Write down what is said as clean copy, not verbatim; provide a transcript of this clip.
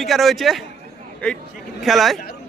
ভূমিকা রয়েছে এই খেলায়।